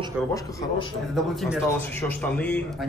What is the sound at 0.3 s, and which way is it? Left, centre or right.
A man's voice, centre.